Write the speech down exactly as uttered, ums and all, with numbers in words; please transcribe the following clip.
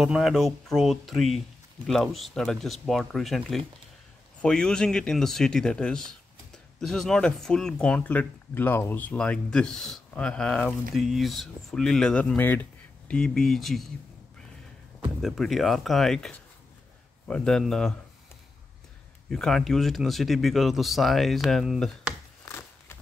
Tornado Pro three gloves that I just bought recently for using it in the city, that is. This is not a full gauntlet gloves like this. I have these fully leather made T B G and they're pretty archaic, but then uh, you can't use it in the city because of the size and